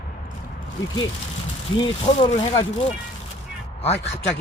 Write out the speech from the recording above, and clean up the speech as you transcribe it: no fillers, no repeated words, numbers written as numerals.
이렇게 비닐 터널을 해가지고, 아, 갑자기.